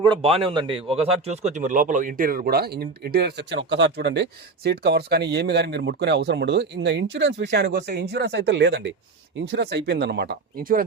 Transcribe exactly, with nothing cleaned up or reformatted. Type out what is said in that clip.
కూడా బాగానే ఉందండి. ఒకసారి చూసుకోవచ్చు మీరు లోపల ఇంటీరియర్ కూడా. ఇంటీరియర్ సెక్షన్ ఒక్కసారి చూడండి. సీట్ కవర్స్ కానీ ఏమి కానీ మీరు ముట్టుకునే అవసరం ఉండదు. ఇంకా ఇన్సూరెన్స్ విషయానికి వస్తే ఇన్సూరెన్స్ అయితే లేదండి. ఇన్సూరెన్స్ అయిపోయింది అనమాట. ఇన్సూరెన్స్.